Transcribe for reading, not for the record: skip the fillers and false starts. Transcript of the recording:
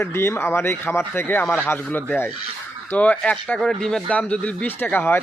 ডিম আমার এই খামার থেকে আমার হাঁসগুলো দেয়। তো একটা করে ডিমের দাম যদি 20 টাকা হয়।